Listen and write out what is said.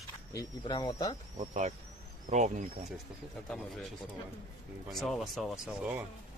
І прямо отак? Вот так. Ровненько. А там уже Чи соло? Соло, соло, соло. Соло?